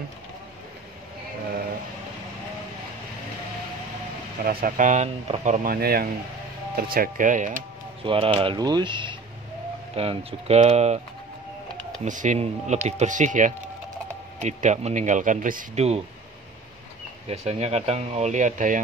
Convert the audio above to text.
Merasakan performanya yang terjaga ya, suara halus dan juga mesin lebih bersih ya, tidak meninggalkan residu. Biasanya kadang oli ada yang